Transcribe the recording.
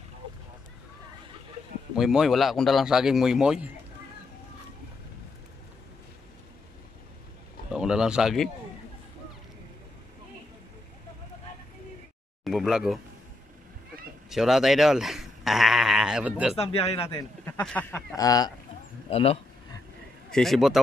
Muy Muy, wala akong dalang saging, Muy Muy. Wala akong dalang saging. Vlog oh. Shout out, idol. Kumusta ang biyahe natin? Ano? Sisibot.